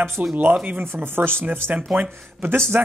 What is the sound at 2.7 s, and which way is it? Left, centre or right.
Speech, right.